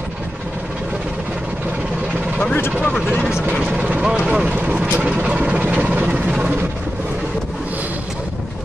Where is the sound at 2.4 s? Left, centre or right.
Left.